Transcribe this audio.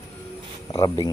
Rebbing.